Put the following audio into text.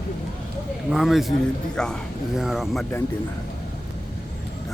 ဓမ္မမိတ်ဆွေတွေသိအောင်ဦးဇင်းကတော့မှတ်တမ်းတင်တာ။